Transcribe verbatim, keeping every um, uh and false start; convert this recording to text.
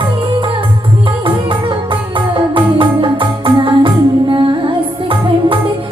ಈಗ ನೀ ಹೇಳು ಪ್ರಿಯ ಬೇಗ, ನಾನಿನ್ನ ಆಸೆ ಕಂಡೆ.